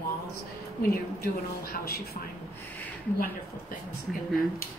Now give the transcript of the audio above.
Walls. When you do an old house, you find wonderful things in them.